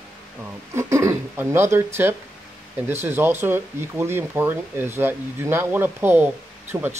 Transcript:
Another tip, and this is also equally important, is that you do not want to pull too much.